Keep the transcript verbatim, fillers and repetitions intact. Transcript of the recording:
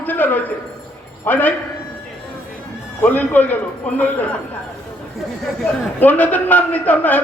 Councillor হয়েছে, হয় নাই? খলিল কই গেল? অন্য অন্যদের নাম নিতাম না।